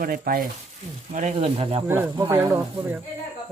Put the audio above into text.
บ่ได้ไป บ่ได้เอิ้นเท่าแล้ว เออ บ่เป็นหยังดอก บ่เป็นหยัง